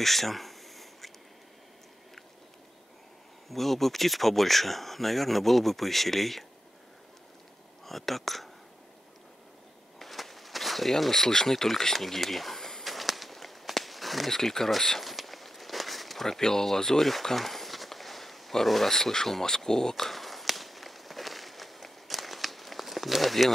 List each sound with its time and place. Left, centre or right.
0.0 s a sound: centre
3.4 s speech: centre
7.8 s speech: centre
9.9 s speech: centre
12.8 s walk: centre
14.3 s speech: centre
15.0 s a sound: centre
16.3 s speech: centre
19.4 s walk: centre